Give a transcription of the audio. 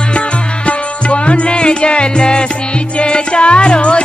कौन जल सींचे चारों।